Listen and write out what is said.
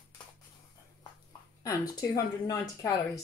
And 290 calories.